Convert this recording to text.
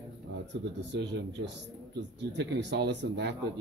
to the decision. Just do you take any solace in that, that